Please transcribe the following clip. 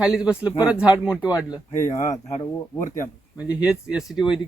खालीच बसलं, परत झाड मोठे वाढलं. हे हा झाड वरती आलं. म्हणजे हेच SCT वैदिक.